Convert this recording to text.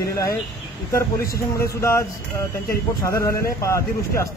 दिलेला आहे. इतर पोलीस स्टेशनमध्ये सुद्धा आज त्यांचे रिपोर्ट सादर झालेले आहे. अतिवृष्टी.